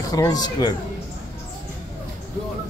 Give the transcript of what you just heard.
Grond skoon.